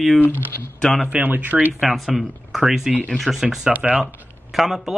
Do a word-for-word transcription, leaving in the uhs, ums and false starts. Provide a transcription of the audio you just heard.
You done a family tree, found some crazy, interesting stuff out? Comment below.